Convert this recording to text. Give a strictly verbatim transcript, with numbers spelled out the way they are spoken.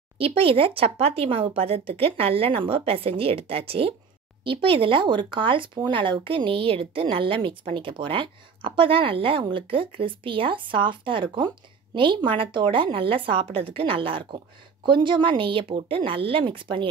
இப்போ இதை சப்பாத்தி மாவு பதத்துக்கு நல்லா நம்ம பிசைஞ்சு எடுத்தாச்சு. இப்போ இதில் ஒரு கால் ஸ்பூன் அளவுக்கு நெய் எடுத்து நல்லா மிக்ஸ் பண்ணிக்க போகிறேன். அப்போ தான் நல்லா உங்களுக்கு கிறிஸ்பியாக சாஃப்டாக இருக்கும். நெய் மணத்தோட நல்லா சாப்பிட்றதுக்கு நல்லாயிருக்கும். கொஞ்சமாக நெய்யை போட்டு நல்லா மிக்ஸ் பண்ணி.